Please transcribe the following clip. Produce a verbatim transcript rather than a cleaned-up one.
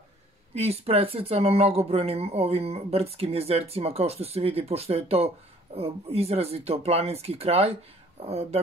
I ispresecano mnogobrojnim ovim brdskim jezercima, kao što se vidi, pošto je to izrazito planinski kraj.